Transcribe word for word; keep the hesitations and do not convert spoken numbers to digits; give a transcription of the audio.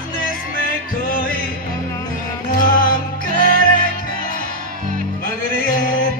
देश में कोई नाम करेगा मगर ये।